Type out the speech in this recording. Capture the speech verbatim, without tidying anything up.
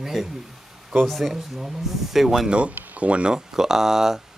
Hey, go sing. Say one note. Go one note. Go ah.